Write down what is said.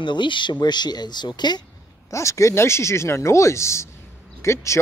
The leash and where she is, okay? That's good. Now she's using her nose. Good job.